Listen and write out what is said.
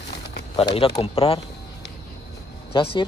Para ir a comprar. Ya sirve.